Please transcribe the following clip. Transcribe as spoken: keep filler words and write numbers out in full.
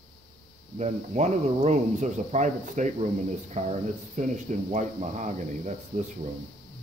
Then one of the rooms, there's a private stateroom in this car, and it's finished in white mahogany. That's this room.